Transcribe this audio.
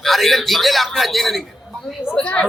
আর এটা ডিটেল আপনারা জেনে নেবেন।